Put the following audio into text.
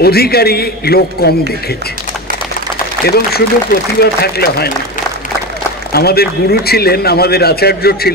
অধিকারী লোক কম দেখেছে। এবং শুধু প্রতিভা থাকলে হয় না, আমাদের গুরু ছিলেন, আমাদের আচার্য ছিলেন।